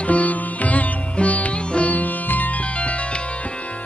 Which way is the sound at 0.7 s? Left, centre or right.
Left.